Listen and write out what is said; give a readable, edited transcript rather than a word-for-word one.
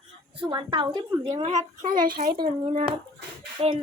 ส่วนเต่าที่ผมเลี้ยงนะครับน่าจะใช้เป็นแบบนี้นะครับ เป็น